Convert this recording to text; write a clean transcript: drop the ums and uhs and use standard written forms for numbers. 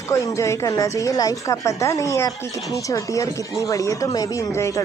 को एंजॉय करना चाहिए। लाइफ का पता नहीं है आपकी कितनी छोटी है और कितनी बड़ी है, तो मैं भी इंजॉय कर।